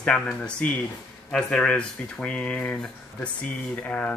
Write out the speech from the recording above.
Stem and the seed as there is between the seed and